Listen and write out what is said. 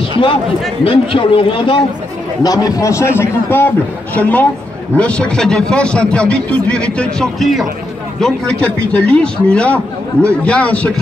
Histoire, même sur le Rwanda, l'armée française est coupable. Seulement, le secret défense interdit toute vérité de sortir. Donc le capitalisme, il y a un secret.